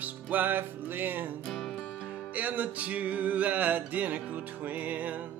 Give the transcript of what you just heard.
Wife Lynn and the two identical twins.